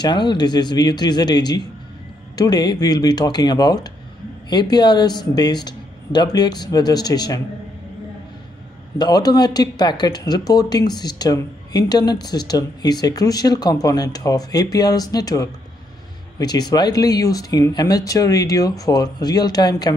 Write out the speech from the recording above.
Channel. This is VU3ZAG. Today we will be talking about APRS based WXWeather Station. The automatic packet reporting system internet system is a crucial component of APRS network, which is widely used in amateur radio for real-time